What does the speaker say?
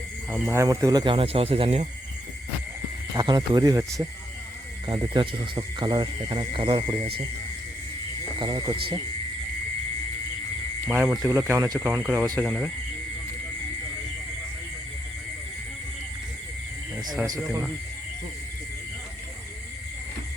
আর মায়ের মূর্তিগুলো কেমন আছে অবশ্যই জানিও। এখনও তৈরি হচ্ছে, কারণ দেখতে পাচ্ছ সব কালার, এখানে কালার পড়ে আছে, কালার করছে। মায়ের মূর্তিগুলো কেমন আছে কমেন্ট করে অবশ্যই জানাবে। সরস্বতী মা।